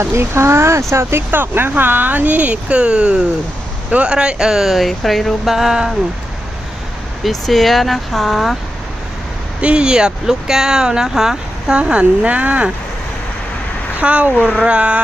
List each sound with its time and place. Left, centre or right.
0.0 s speech: right; by 5.9 s centre
7.3 s speech: centre
9.6 s speech: centre
11.8 s speech: centre
14.0 s speech: right